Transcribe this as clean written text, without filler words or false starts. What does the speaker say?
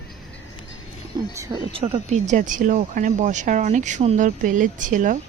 ছোট পিৎজা ছিল, ওখানে বসার অনেক সুন্দর প্লেট ছিল।